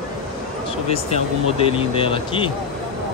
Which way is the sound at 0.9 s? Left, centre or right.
Centre.